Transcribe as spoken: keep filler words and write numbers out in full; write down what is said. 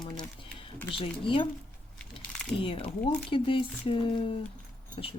У мене вже є. І голки десь, це що.